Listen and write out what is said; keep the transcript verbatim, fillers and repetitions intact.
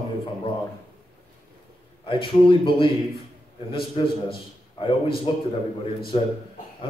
Me if I'm wrong. I truly believe in this business, I always looked at everybody and said, I